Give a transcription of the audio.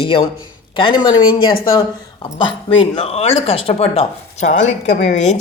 చెయ్యం. కానీ మనం ఏం చేస్తాం, అబ్బా మేము ఇన్నాళ్ళు కష్టపడ్డాం చాలు, ఇంకా మేము ఏం